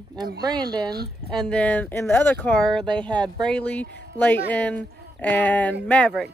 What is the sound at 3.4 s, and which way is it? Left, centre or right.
Speech, centre.